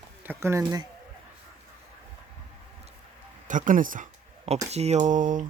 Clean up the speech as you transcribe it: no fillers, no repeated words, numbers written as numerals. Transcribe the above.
다 꺼냈네. 다 꺼냈어. 없지요.